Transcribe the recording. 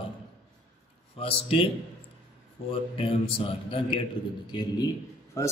First four terms are தான் கேட்டிருக்குது கேள்வி.